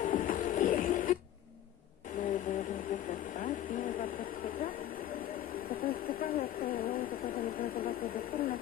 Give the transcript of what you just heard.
Były bojowników Spać, no i zawsze wściekła. To jest ciekawe, jak w tym momencie, to można zobaczyć, do.